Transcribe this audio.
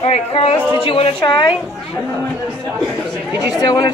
All right, Carlos, did you want to try? Did you still want to